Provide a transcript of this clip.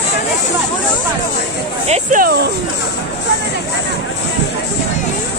¡Eso!